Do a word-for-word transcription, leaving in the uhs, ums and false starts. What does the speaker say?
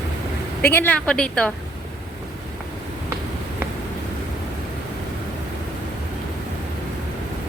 Tingin lang ako dito.